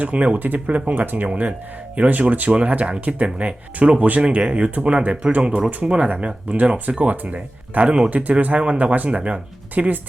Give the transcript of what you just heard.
국내 OTT 플랫폼 같은 경우는 이런 식으로 지원을 하지 않기 때문에 주로 보시는 게 유튜브나 넷플 정도로 충분하다면 문제는 없을 것 같은데, 다른 OTT를 사용한다고 하신다면 TV.